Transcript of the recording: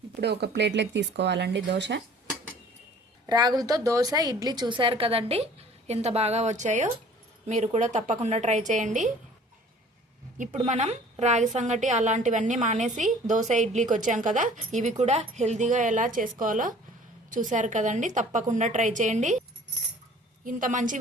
ఇప్పుడు ఒక ప్లేట్లోకి తీసుకోవాలండి దోశ. రాగులతో దోశ, ఇడ్లీ చూశారు కదండి ఎంత బాగా వచ్చాయో. మీరు కూడా తప్పకుండా ట్రై చేయండి. ఇప్పుడు మనం రాగి సంగటి అలాంటివన్నీ మానేసి దోశ, ఇడ్లీకి వచ్చాం కదా. ఇవి కూడా హెల్తీగా ఎలా చేసుకోవాలో చూశారు కదండి. తప్పకుండా ట్రై చేయండి. ఇంత మంచి.